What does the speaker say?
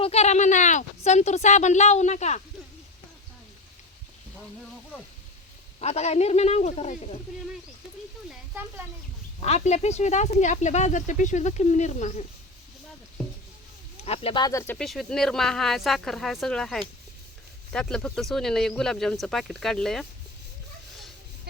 करा म्हणाव, संतूर साबण लावू नका. आता काय निर्म्यान आंघोळ करायचं का? आपल्या पिशवीत असेल की, आपल्या बाजारच्या पिशवीत बघ की निरमा आहे. आपल्या बाजारच्या पिशवीत निरमा हाय, साखर हाय, सगळं हाय. त्यातलं फक्त सोन्यानं एक गुलाबजामचं पाकिट काढलंय.